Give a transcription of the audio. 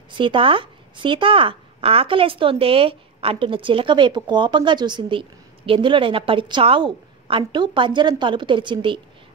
సీతా, సీతా, ఆకలేస్తోందే అంటున్న చిలక వైపు కోపంగా చూసింది. ఎందులోనైనా పడి చావు అంటూ పంజరం తలుపు తెరిచింది.